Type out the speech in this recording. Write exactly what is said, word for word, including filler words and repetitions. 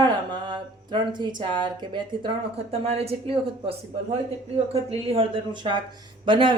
ઉનાળામાં ત્રણથી ચાર કે બેથી ત્રણ વખત, તમારે જેટલી વખત પોસિબલ હોય તેટલી વખત લીલી હળદરનું શાક બનાવી.